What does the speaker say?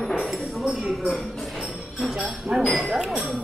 진짜?